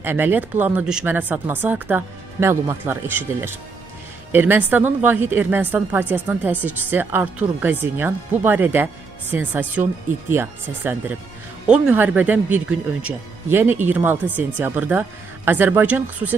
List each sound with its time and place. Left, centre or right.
0.0 s a woman's voice: centre